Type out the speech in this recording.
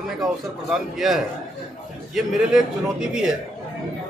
का अवसर प्रदान किया है। ये मेरे लिए एक चुनौती भी है।